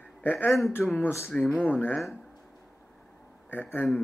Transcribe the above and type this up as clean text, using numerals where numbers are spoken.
E entum muslimune. E.